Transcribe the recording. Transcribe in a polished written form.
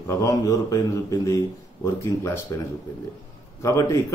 ప్రభావం ఎవరి పైన చూపింది? వర్కింగ్ క్లాస్ పైన చూపింది. కాబట్టి.